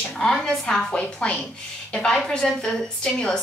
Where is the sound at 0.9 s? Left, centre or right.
Left.